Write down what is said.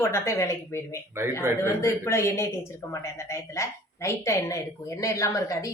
போட்டாதான் வேலைக்கு போயிடுவேன். அது வந்து இப்ப எண்ணெய் தேய்ச்சிருக்க மாட்டேன் அந்த டயத்துல. லைட்டா எண்ணெய் இருக்கும், எண்ணெய் இல்லாம இருக்காது.